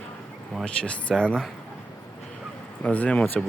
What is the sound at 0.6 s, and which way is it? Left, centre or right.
Speech, centre.